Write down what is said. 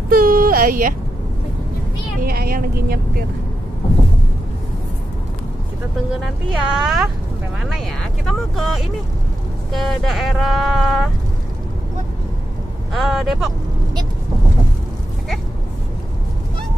Tuh ayah. Iya, ayah lagi nyetir. Kita tunggu nanti ya. Sampai mana ya? Kita mau ke ini, ke daerah Depok. Oke.